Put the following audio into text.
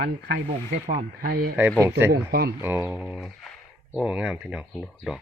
มันไข่บ่งใส่พร้อมไข่ ไข่บ่งใส่ ตัวบ่งพร้อม โอ้โอ้งามพี่น้องคุณดูดอก